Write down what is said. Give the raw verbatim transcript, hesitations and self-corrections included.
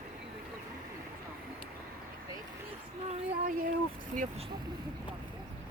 Ik weet het niet. Nou ja, je hoeft niet op de stoplicht te wachten.